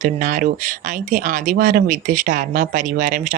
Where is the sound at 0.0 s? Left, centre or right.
Right.